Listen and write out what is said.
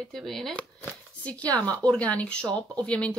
Vedete bene? Si chiama Organic Shop, ovviamente.